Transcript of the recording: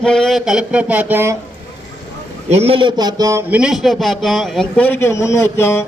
போய் கலெக்டரை பார்த்தோம், எம்எல்ஏ பார்த்தோம், மினிஸ்டரை பார்த்தோம், என் கோரிக்கையை முன் வச்சோம்.